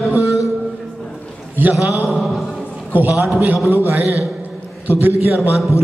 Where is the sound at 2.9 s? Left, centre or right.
Right.